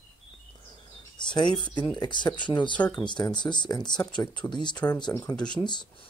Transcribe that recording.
Save in exceptional circumstances and subject to these terms and conditions,